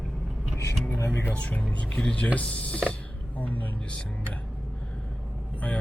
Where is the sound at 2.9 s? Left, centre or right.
Left.